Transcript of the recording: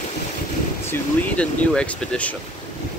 To lead a new expedition.